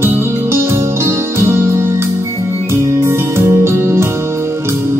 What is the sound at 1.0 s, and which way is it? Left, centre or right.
Music, right.